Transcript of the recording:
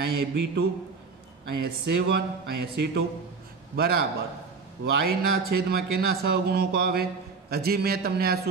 અહીંયા B2, અહીંયા C1, અહીંયા C2 બરાબર વાયના છેદમાં કેના સહગુણકો આવે? હજી મેં તમને આ.